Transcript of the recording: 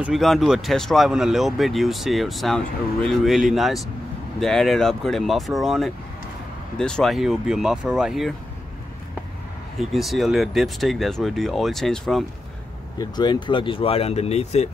We're going to do a test drive in a little bit. You see it sounds really, really nice. They added upgraded muffler on it. This right here will be a muffler right here. You can see a little dipstick. That's where you do your oil change from. Your drain plug is right underneath it.